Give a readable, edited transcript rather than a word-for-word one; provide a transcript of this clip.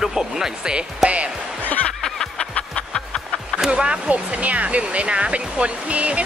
ดูผมหน่อยเซ แบบ คือว่าผมฉันเนี่ยหนึ่งเลยนะ เป็นคนที่ไม่